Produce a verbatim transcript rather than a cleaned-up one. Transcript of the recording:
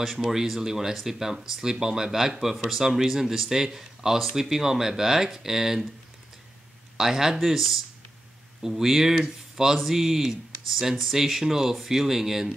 Much more easily when I sleep on, sleep on my back, but for some reason this day I was sleeping on my back and I had this weird fuzzy sensational feeling, and.